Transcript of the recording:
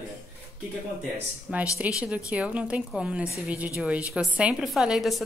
O que que acontece? Mais triste do que eu não tem como nesse vídeo de hoje, que eu sempre falei dessa